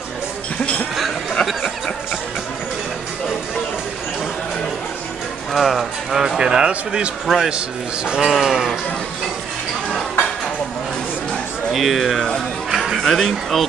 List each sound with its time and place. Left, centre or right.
1.4 s a sound: centre
5.5 s speech: centre
6.2 s a man's voice: centre
7.2 s speech: centre
7.5 s a man's voice: centre
11.7 s speech: centre